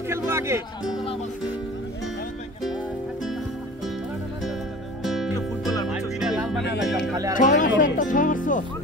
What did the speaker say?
খেলবো আগে। ছয় মারছো, একটা ছয় মারছো।